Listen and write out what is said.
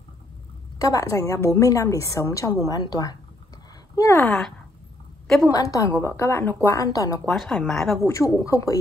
Các bạn dành ra 40 năm để sống trong vùng an toàn. Nghĩa là cái vùng an toàn của các bạn nó quá an toàn, nó quá thoải mái và vũ trụ cũng không có ý.